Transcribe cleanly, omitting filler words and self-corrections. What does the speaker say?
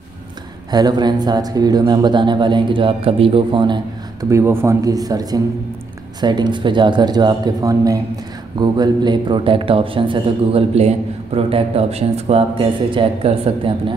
Hello friends, आज के video में हम बताने वाले हैं कि जो आपका वीवो फ़ोन है तो वीवो फ़ोन की सर्चिंग सेटिंग्स पे जाकर जो आपके फ़ोन में Google play protect options है तो Google play protect options को आप कैसे चेक कर सकते हैं अपने।